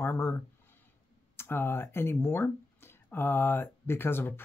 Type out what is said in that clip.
Armor anymore because of a